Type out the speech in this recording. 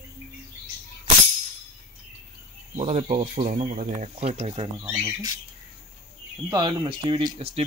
വളരെ പവർഫുള്ളാണ്, വളരെ ആക്യുറേറ്റ് ആയിട്ടാണ് കാണുന്നത്. എന്തായാലും STB.